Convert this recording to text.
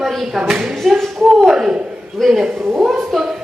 Марійка, бо ви вже в школі. Ви не просто.